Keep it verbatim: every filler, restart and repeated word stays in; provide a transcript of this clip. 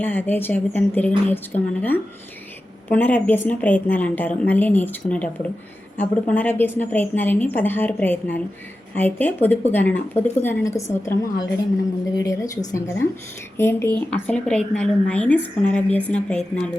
అదే జాబితాను తిరిగి నేర్చుకోమనగా పునరభ్యసన ప్రయత్నాలు అంటారు. మళ్ళీ నేర్చుకునేటప్పుడు అప్పుడు పునరభ్యసన ప్రయత్నాలన్నీ పదహారు ప్రయత్నాలు. అయితే పొదుపు గణన, పొదుపు గణనకు సూత్రము ఆల్రెడీ మనం ముందు వీడియోలో చూసాం కదా. ఏంటి? అసలు ప్రయత్నాలు మైనస్ పునరభ్యసన ప్రయత్నాలు.